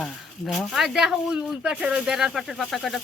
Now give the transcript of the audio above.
দেখো। আর দেখো ওই পাশের ওই বেড়ার পাশের পাতা কয়টা।